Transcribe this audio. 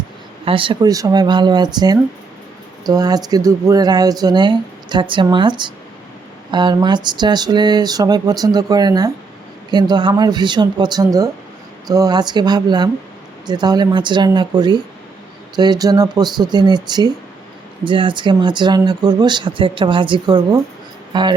আশা করি সবাই ভালো আছেন। তো আজকে দুপুরের আয়োজনে থাকছে মাছ। আর মাছটা আসলে সবাই পছন্দ করে না, কিন্তু আমার ভীষণ পছন্দ। তো আজকে ভাবলাম যে তাহলে মাছ রান্না করি। তো এর জন্য প্রস্তুতি নিচ্ছি যে আজকে মাছ রান্না করব, সাথে একটা ভাজি করব। আর